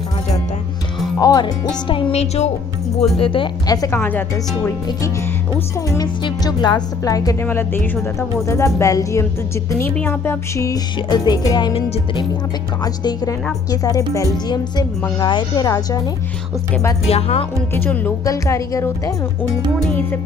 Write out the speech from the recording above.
कहा जाता है। और उस टाइम में जो बोलते थे, ऐसे कहा जाता है स्टोरी में कि उस टाइम में सिर्फ जो ग्लास सप्लाई करने वाला देश होता था वो होता था बेल्जियम। तो जितनी भी यहाँ पे आप शीश देख रहे हैं, I mean जितने भी यहाँ पे कांच देख रहे हैं ना आप, ये सारे बेल्जियम से मंगाए थे राजा ने। उसके बाद यहाँ उनके जो लोकल कारीगर होते हैं उन्होंने इसे